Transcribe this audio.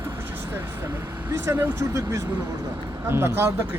Kuş ister istemez. Bir sene uçurduk biz bunu burada. Hem de karda kış.